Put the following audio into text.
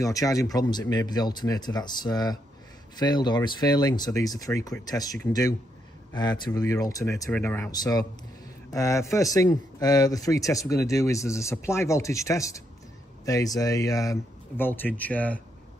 Or charging problems, it may be the alternator that's failed or is failing. So these are three quick tests you can do to rule your alternator in or out. So first thing, the three tests we're going to do is there's a supply voltage test, there's a voltage